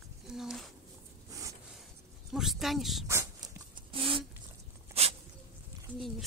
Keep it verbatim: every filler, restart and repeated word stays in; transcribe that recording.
Ну, может, встанешь? М? Не, не.